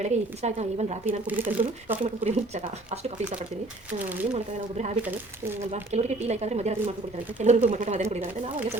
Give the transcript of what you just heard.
ಬೆಳಗ್ಗೆ ಇಷ್ಟ ಆಯ್ತಾ, ಈವನ್ ರಾತ್ರಿ ಏನಾದ್ರು ಕುಡಿಬೇಕಂದ್ರೂ ಕಾಫಿ ಮಾಡ್ಕೊಂಡು ಕುಡಿಯೋದು ಚಟ. ಅಷ್ಟು ಕಾಫಿ ಇಷ್ಟಪಡ್ತೀನಿ. ಏನು ಮಾಡೋಕ್ಕಾಗಲ್ಲ, ಒಬ್ಬೊಬ್ಬರ ಹ್ಯಾಬಿಟ್ ಅದು ಅಲ್ವಾ? ಕೆಲವರಿಗೆ ಟೀ ಲೈಕ್ ಆದರೆ ಮಧ್ಯರಾತ್ರಿ ಮಾಡ್ಕೊಂಡು ಕುಡಿತಾರೆ, ಕೆಲವರು ಮಟ್ಟ ಮಧ್ಯಾಹ್ನ ಕುಡಿತಾರೆ. ನಾವು ಹಾಗೆ.